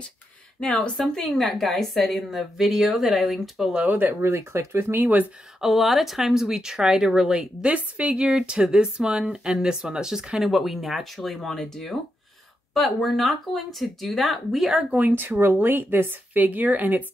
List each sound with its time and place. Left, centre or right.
0.6 s speech: centre
0.9 s a woman's voice: centre
3.7 s speech: right
4.2 s speech: right
5.6 s a woman's voice: centre
14.9 s a woman's voice: right